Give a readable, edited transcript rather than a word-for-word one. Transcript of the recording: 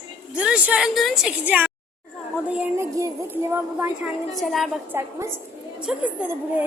Durun şöyle durun, çekeceğim. Moda yerine girdik. Liva buradan kendi bir şeyler bakacakmış. Çok istedi buraya.